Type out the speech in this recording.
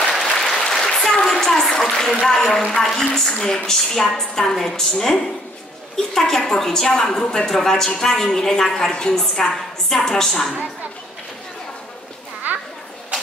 Cały czas odkrywają magiczny świat taneczny. I tak jak powiedziałam, grupę prowadzi pani Milena Karpińska. Zapraszamy.